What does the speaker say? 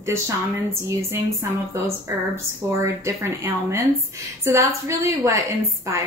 The shamans using some of those herbs for different ailments. So that's really what inspired.